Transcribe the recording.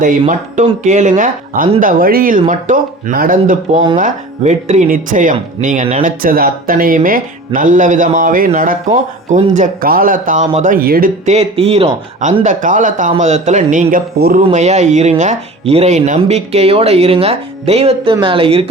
மட்டும் கேளுங்க, அந்த வழியில் மட்டும் நடந்து போங்க, வெற்றி நிச்சயம். நீங்கள் நினைச்சது அத்தனையுமே நல்ல விதமாகவே நடக்கும். கொஞ்சம் கால தாமதம் எடுத்தே தீரும். அந்த கால தாமதத்தில் நீங்கள் பொறுமையாக இருங்க, இறை நம்பிக்கையோடு இருங்க. தெய்வத்து மேலே இருக்க.